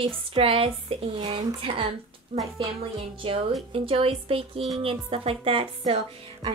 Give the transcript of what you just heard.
Stress, and my family enjoys baking and stuff like that. So